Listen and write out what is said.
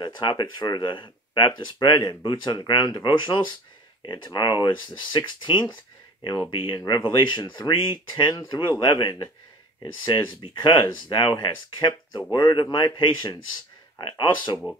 The topics for the Baptist Bread and Boots on the Ground devotionals. And tomorrow is the 16th, and we'll be in Revelation 3:10 through 11. It says, "Because thou hast kept the word of my patience, I also will